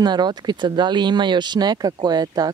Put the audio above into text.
Rotkvica, da li ima još neka koja je tako?